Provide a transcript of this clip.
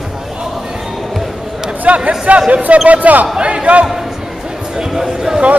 Hips up, hips up. Hips up on top. There you go. Cross.